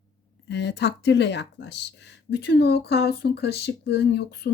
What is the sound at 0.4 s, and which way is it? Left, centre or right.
Speech, left.